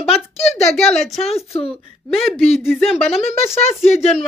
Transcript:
But give the girl a chance to maybe December na membɛhyɛ aseɛ January.